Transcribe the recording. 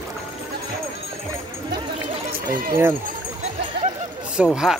Ayan. So hot.